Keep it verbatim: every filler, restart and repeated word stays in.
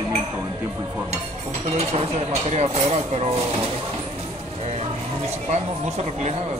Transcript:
En tiempo y forma. Como usted lo dice, es en materia federal, pero eh, municipal no, no se refleja.